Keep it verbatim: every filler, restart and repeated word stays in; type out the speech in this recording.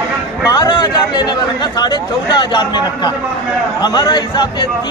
बारह हजार लेने वाला का साढ़े चौदह हजार में रखा। हमारा हिसाब से।